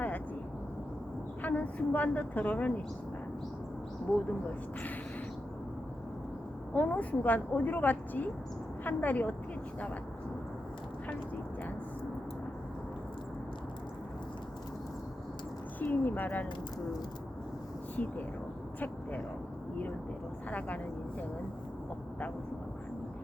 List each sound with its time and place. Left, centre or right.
1.4 s a woman's voice: left
6.7 s a woman's voice: left
15.8 s a woman's voice: left
17.9 s speech: left
20.5 s a woman's voice: left